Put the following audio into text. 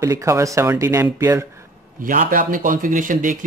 लिखा हुआ है 17 एम्पियर। यहाँ पे आपने कॉन्फ़िगरेशन देख ली।